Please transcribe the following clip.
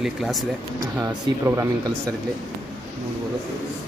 ಇಲ್ಲಿ ಕ್ಲಾಸ್ ಇದೆ, C programming ಕಲಿಸ್ತಾರೆ ಇಲ್ಲಿ, ನೋಡ್ಬೋದು.